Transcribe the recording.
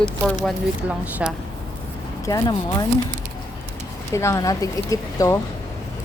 Good for one week lang siya. Kaya naman, kailangan nating i-keep to.